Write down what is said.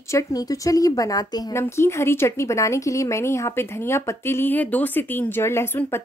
चटनी। तो चलिए बनाते हैं। नमकीन हरी चटनी बनाने के लिए मैंने यहाँ पे धनिया पत्ती ली है, 2 से 3 जड़ लहसुन पत्ती।